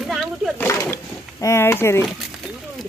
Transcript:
അത് ശരി.